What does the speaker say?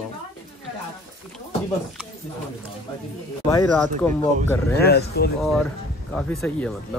भाई रात को हम वॉक कर रहे हैं और काफ़ी सही है मतलब।